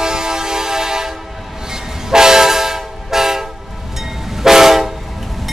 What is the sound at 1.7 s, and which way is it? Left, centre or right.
Train, centre.